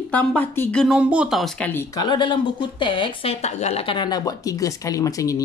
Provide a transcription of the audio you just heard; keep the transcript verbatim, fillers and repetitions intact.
Tambah tiga nombor tau sekali. Kalau dalam buku teks, saya tak galakkan anda buat tiga sekali macam ini.